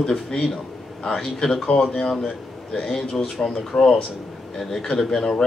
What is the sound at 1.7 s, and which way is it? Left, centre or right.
A man's voice, centre.